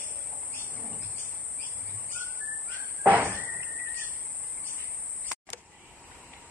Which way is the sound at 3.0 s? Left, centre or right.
Right.